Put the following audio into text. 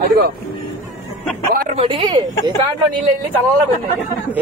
అదిగో వాటర్ పడి ప్యాంట్లో నీళ్ళు వెళ్ళి చల్లగా ఉంది.